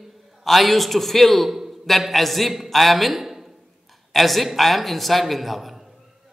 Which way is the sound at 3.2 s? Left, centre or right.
Centre.